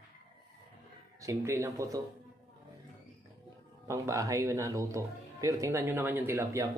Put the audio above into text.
Simple lang po to. Pangbahay na luto. Pero tingnan nyo naman yung tilapia po.